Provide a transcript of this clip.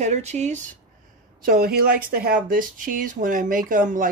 Cheddar cheese. So he likes to have this cheese when I make him